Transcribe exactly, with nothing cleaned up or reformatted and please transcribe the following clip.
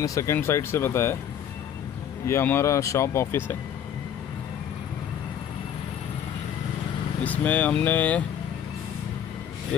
Second side से बताया, ये हमारा शॉप ऑफिस है। इसमें हमने।